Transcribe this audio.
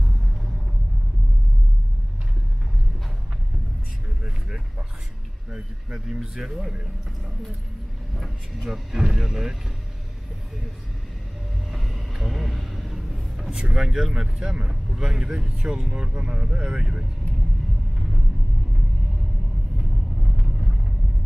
Şöyle gidelim. Bak şu gitmediğimiz yer var ya. Evet. Şu caddeye gelek. Tamam. Şuradan gelmedik ama buradan gidelim, iki yolun oradan arada eve gidelim.